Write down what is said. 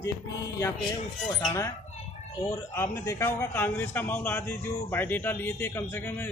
BJP यहाँ पे है उसको हटाना है। और आपने देखा होगा कांग्रेस का माहौल आज जो बायोडेटा लिए थे कम से कम।